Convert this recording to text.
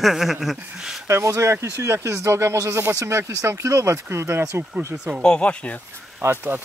Może jak jest droga, może zobaczymy jakiś tam kilometr, kurde, na słupku się są. O, właśnie. A to.